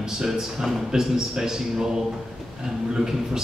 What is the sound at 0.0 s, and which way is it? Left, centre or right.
A man's voice, centre.